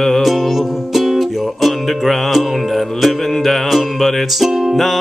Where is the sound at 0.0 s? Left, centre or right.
Centre.